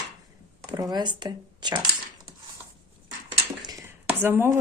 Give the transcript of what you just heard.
провести час. Замовила.